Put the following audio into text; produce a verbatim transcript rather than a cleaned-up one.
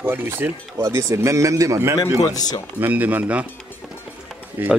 Ou adresse? Ou adresse, même, même demande. Même, même condition. Même demande là.